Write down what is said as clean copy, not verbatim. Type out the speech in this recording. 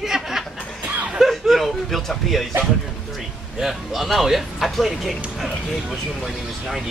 You know, Bill Tapia, he's 103. Yeah. Well, now, yeah. I played a gig with him when he was 90.